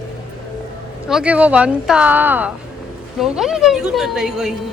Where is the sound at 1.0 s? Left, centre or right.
Centre.